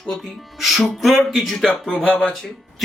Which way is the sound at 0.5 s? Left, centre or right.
Centre.